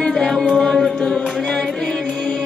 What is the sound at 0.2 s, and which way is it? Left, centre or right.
Music, centre.